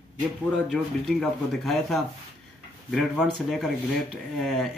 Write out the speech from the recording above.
ये पूरा जो बिल्डिंग आपको दिखाया था, ग्रेड 1 से लेकर ग्रेड।